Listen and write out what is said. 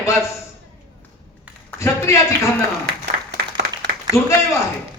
बस क्षत्रियाची खानदान. दुर्दैव आहे.